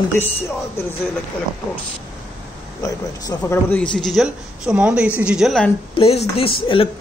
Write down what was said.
This there is a like electrodes. Right. So I forgot about the ECG gel. So mount the ECG gel and place this